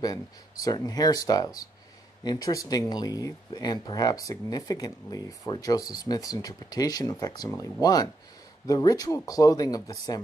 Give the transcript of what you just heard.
And certain hairstyles. Interestingly, and perhaps significantly for Joseph Smith's interpretation of Facsimile 1, the ritual clothing of the